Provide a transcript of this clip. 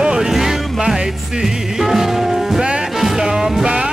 You might see that somebody.